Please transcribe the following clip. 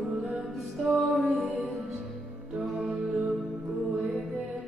Of the story is, don't look away again.